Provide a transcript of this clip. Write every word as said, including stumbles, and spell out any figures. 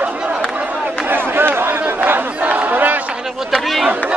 بلاش إحنا مؤدبين.